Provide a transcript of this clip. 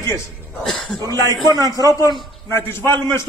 Των λαϊκών ανθρώπων να τις βάλουμε στο